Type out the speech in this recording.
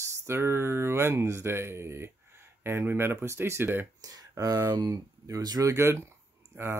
Wednesday, and we met up with Stacy today. It was really good.